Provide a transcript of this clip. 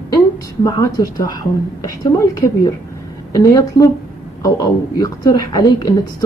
أنت معاه ترتاحون. احتمال كبير أنه يطلب أو يقترح عليك أن.